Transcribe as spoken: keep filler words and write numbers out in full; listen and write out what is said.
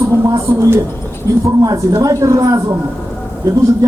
Масової інформації. Давайте разом. Я дуже вдячний.